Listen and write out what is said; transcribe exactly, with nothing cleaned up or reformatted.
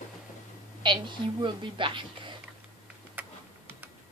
And he will be back.